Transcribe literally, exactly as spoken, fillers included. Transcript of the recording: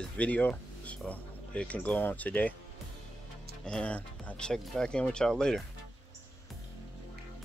This video so it can go on today, and I check back in with y'all later.